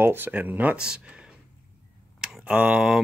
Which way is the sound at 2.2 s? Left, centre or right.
Centre.